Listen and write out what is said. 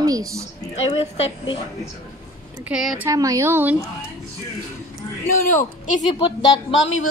Mommy's. I will step this. Okay, I tie my own. No. If you put that, mommy will.